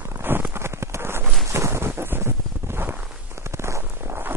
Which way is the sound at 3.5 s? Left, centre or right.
Right.